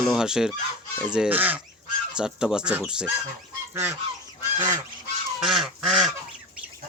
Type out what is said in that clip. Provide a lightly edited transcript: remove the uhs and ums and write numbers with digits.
হাঁসের এই যে চারটা বাচ্চা ফুটছে।